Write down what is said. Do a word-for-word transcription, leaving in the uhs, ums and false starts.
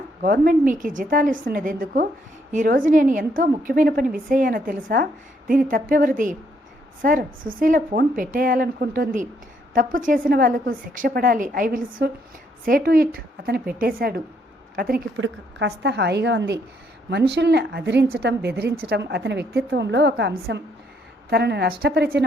Government మీకు జీతాలు ఇస్తున్నది ఎందుకు? ఈరోజు నేను ఎంతో ముఖ్యమైన పని మిస్ అయ్యానో తెలుసా? దీని తప్పెవరిది? Sir, Susheela phone పెట్టేయాలనుకుంటుంది. తప్పు చేసిన వాళ్లకు శిక్ష పడాలి. I will see to it. అతను పెట్టేశాడు. అతనికి ఇప్పుడు కాస్త హాయిగా ఉంది. మనుషుల్ని అదిరించటం, బెదిరించటం అతని వ్యక్తిత్వంలో ఒక అంశం. తనని నష్టపరిచిన.